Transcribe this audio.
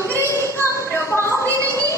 अंग्रेजी का प्रभाव भी नहीं।